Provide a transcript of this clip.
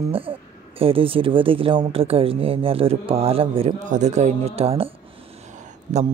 ഏകദേശം 20 കിലോമീറ്റർ കഴിഞ്ഞ് കഴിഞ്ഞാൽ ഒരു പാലം വരും. അത് കഴിഞ്ഞിട്ടാണ്.